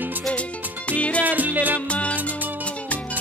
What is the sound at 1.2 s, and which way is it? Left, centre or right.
Music, right.